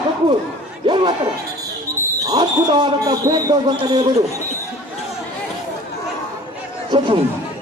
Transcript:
ಕಪೂರ್ ಏನ್ ಮಾಡ್ತಾರೆ? ಅದ್ಭುತವಾದಂತಹ ಬ್ರೇಕ್ ಡೌನ್ ಅಂತ ಹೇಳ್ಬೋದು. ಸಚಿನ್.